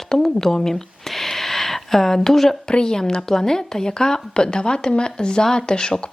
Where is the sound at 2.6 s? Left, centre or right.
Centre.